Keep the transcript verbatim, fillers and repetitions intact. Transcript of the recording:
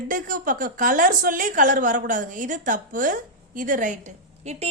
ரெட்டுக்கு பக்கம் கலர் சொல்லி கலர் வரக்கூடாதுங்க. இது தப்பு, இது ரைட்டு. It.